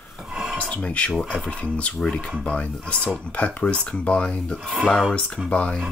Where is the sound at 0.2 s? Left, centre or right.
Centre.